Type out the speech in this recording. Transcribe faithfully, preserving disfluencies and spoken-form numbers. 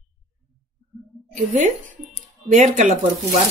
இது வேர்க்கடலை பருப்பு வறு.